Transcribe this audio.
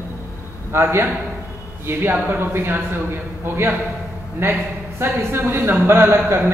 आ गया, ये भी आपका टॉपिक यहाँ से हो गया, हो गया। नेक्स्ट सर इसमें मुझे नंबर अलग करने।